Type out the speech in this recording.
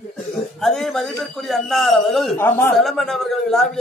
அதே மதிப்பிற்குரிய அன்னார் அவர்கள் செலமன் அவர்கள் விழாவில்.